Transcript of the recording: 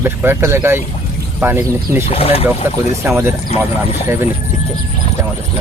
বেশ কয়েকটা জায়গায় পানি নিষ্কাশনের ব্যবস্থা করে দিচ্ছে আমাদের মাওলানা আমির সাহেবের নেতৃত্বে জামাত ইসলাম।